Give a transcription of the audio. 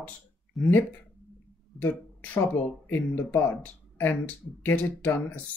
Nip the trouble in the bud and get it done as